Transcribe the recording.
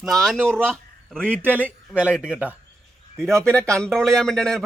400 രൂപ റീറ്റെയിൽ വില കിട്ടും കേട്ടോ. തിലോപ്പിനെ കൺട്രോൾ ചെയ്യാൻ വേണ്ടിയാണ്.